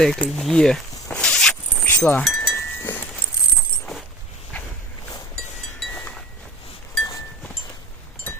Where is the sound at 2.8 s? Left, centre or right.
Left.